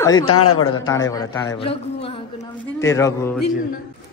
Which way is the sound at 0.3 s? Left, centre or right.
Left.